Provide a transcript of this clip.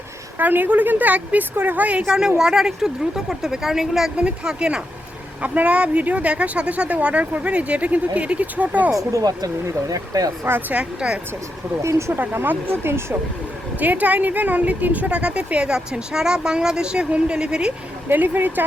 কারণ এগুলো কিন্তু এক পিস করে হয়, এই কারণে অর্ডার একটু দ্রুত করতে হবে, কারণ এগুলো একদমই থাকে না। আপনারা ভিডিও দেখার সাথে সাথে অর্ডার করবেন। এই যে এটা কিন্তু কি, এটা কি ছোট? ছোট বাচ্চার জন্য এটা একটাই আছে। আচ্ছা, একটা আছে। ছোট। 300 টাকা, মাত্র 300। যেটাই নেবেন অনলি 300 টাকাতে পেয়ে যাচ্ছেন। সারা বাংলাদেশে home delivery, delivery charge.